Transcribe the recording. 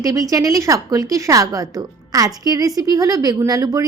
Table চ্যানেলে সকলকে স্বাগত। আজকের রেসিপি হলো বেগুন আলু বড়ি।